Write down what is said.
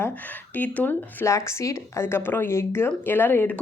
Tea தூள், flaxseed, அதுக்கப்புறம் egg. எல்லோரும்.